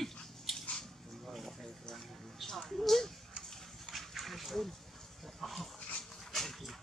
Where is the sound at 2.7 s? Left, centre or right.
Centre.